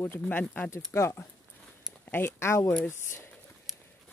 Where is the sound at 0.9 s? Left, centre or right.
Left.